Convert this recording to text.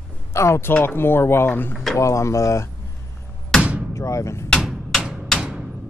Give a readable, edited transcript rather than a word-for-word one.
I'll talk more while I'm driving.